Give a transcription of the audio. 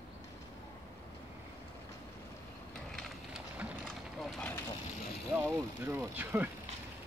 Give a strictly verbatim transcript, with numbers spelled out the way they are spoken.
야, 아우, 내려와.